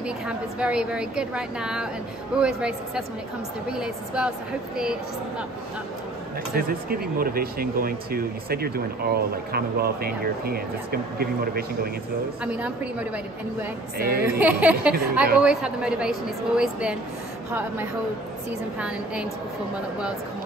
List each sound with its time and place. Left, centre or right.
0.0 s a woman's voice: centre
6.5 s speech: right
12.4 s a woman's voice: centre
13.9 s speech: right
14.4 s a woman's voice: centre